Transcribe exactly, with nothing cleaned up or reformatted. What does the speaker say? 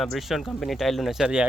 Bridgestone company టైర్లు ఉన్నాయి sir.